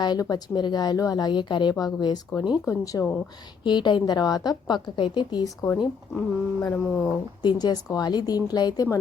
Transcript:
పచ్చిమిరకాయలు అలాగే కరివేపాకు వేసుకొని కొంచెం హీట్ అయిన తర్వాత పక్కకైతే తీసుకొని మనము దించేసుకోవాలి. దీంట్లో అయితే మనం.